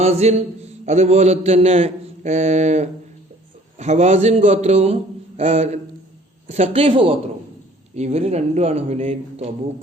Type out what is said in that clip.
ഹവാസിൻ, അതുപോലെ തന്നെ ഹവാസിൻ ഗോത്രവും സഖീഫ് ഗോത്രവും, ഇവർ രണ്ടുമാണ് ഹുനൈൻ തബൂക്ക്.